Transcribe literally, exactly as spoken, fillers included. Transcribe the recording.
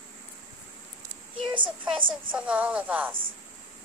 Here's a present from all of us.